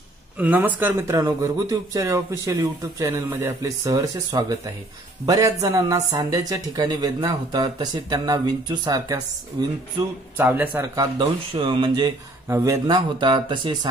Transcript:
नमस्कार मित्रांनो, घरगुती उपचार या ऑफिशियल युट्यूब चॅनलमध्ये आपले सहर्ष स्वागत आहे. बऱ्याच जणांना सांध्याच्या ठिकाणी वेदना होतात, तसे त्यांना विंचू चावल्यासारखा दंश म्हणजे वेदना होतात, तसे.